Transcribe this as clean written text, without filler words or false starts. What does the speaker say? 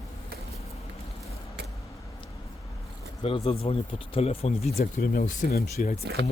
Zaraz zadzwonię pod telefon widza, który miał z synem przyjechać z